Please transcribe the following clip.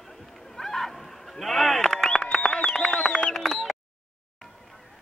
Nice! Nice pass, Annie!